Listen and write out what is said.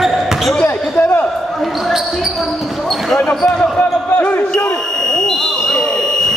Get that up. All right, no foul, no foul, no foul. Shoot it, shoot it.